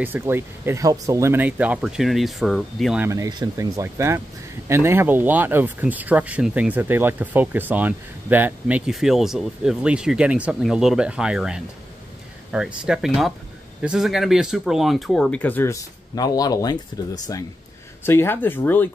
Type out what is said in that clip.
Basically, it helps eliminate the opportunities for delamination, things like that. And they have a lot of construction things that they like to focus on that make you feel as if at least you're getting something a little bit higher end. All right, stepping up. This isn't going to be a super long tour because there's not a lot of length to this thing. So you have this really